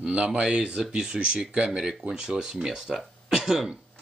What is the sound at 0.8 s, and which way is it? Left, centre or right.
Speech, centre.